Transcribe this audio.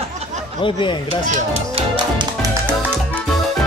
Muy bien, gracias.